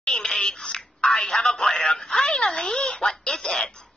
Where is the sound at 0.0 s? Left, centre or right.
Centre.